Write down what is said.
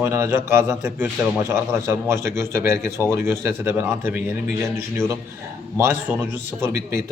Oynanacak Gaziantep Göztepe maçı. Arkadaşlar, bu maçta Göztepe herkes favori gösterse de ben Antep'in yenilmeyeceğini düşünüyorum. Maç sonucu 0 bitme.